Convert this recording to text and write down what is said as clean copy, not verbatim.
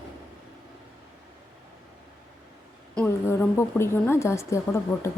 உங்களுக்கு ரொம்ப பிடிக்கும்னா ஜாஸ்தியாக கூட போட்டுக்கலாம்.